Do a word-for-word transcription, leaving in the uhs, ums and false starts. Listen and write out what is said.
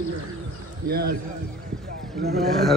Yes.